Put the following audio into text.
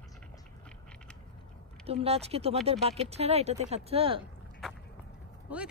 তোমরা আজকে তোমাদের বাকেট ছাড়া এটাতে খাচ্ছ? ওই।